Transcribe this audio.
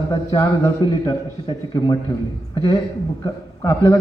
4000 रुपये लिटर अशी त्याची किंमत ठेवली. म्हणजे आपल्याला.